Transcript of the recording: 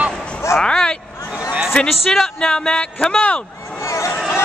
All right. Finish it up now, Matt. Come on.